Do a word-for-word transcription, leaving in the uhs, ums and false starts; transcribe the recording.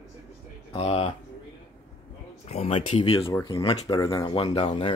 Uh, well, my T V is working much better than that one down there.